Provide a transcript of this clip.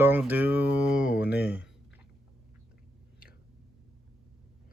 ลองดูนี่